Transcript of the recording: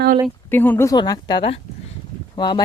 લઈ પીહું ડૂસો નાખતા હતા. વા.